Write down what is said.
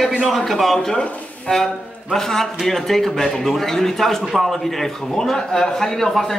Ik heb hier nog een kabouter. We gaan weer een tekenbattle doen en jullie thuis bepalen wie er heeft gewonnen. Gaan jullie alvast even